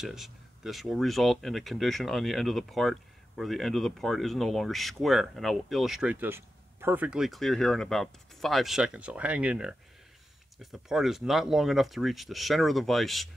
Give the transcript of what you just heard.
Is. This will result in a condition on the end of the part where the end of the part is no longer square. And I will illustrate this perfectly clear here in about 5 seconds, so hang in there. If the part is not long enough to reach the center of the vise,